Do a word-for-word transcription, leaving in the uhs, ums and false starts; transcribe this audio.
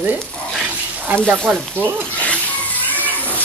அந்த கொழுப்பு.